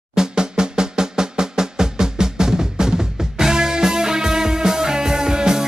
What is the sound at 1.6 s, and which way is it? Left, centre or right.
Music, centre.